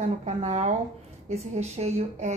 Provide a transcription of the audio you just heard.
No canal. Esse recheio é